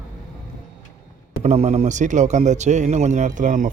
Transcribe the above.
இப்போ நம்ம சீட்டில் உட்காந்தாச்சு. இன்னும் கொஞ்சம் நேரத்தில் நம்ம.